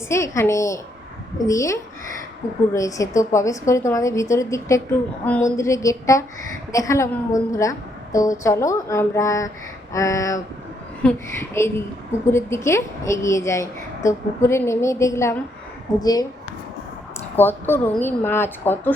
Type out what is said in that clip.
এখানে দিয়ে পুকুর রয়েছে। তো প্রবেশ করে তোমাদের ভিতরের দিকটা একটু মন্দিরের গেটটা দেখালাম বন্ধুরা। তো চলো আমরা এই পুকুরের দিকে এগিয়ে যাই। তো পুকুরে নেমেই দেখলাম যে কত রঙিন মাছ, কত।